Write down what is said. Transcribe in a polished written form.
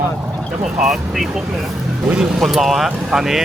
เดี๋ยวผมขอตีคุกเลยนะอุ้ยคนรอฮะตอนนี้